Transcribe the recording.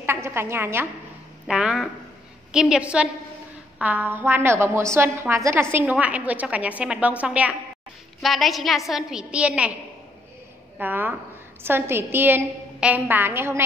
Tặng cho cả nhà nhé. Đó, Kim Điệp Xuân, hoa nở vào mùa xuân, hoa rất là xinh đúng không ạ? Em vừa cho cả nhà xem mặt bông xong đấy ạ. Và đây chính là sơn thủy tiên này. Đó, sơn thủy tiên em bán ngày hôm nay.